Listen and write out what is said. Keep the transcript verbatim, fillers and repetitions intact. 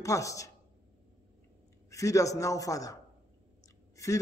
Past. Feed us now, Father. Feed.